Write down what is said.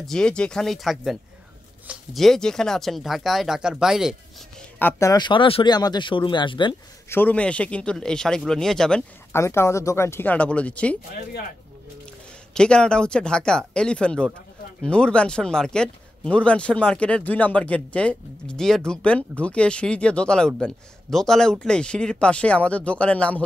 যে যেখানেই থাকবেন, যে যেখানে আছেন, ঢাকায়, ঢাকার বাইরে, আপনারা সরাসরি আমাদের শোরুমে আসবেন। শোরুমে এসে কিন্তু এই শাড়িগুলো নিয়ে যাবেন। আমি তো আমাদের দোকানের ঠিকানাটা বলে দিচ্ছি। ঠিকানাটা হচ্ছে Dhaka Elephant Road, Noor Mansion Market. Noor Mansion মার্কেটের 2 নম্বর গেট দিয়ে ঢুকবেন, ঢুকে সিঁড়ি দিয়ে দোতলায় উঠবেন। দোতলায় উঠলেই সিঁড়ির পাশে আমাদের দোকানের নাম।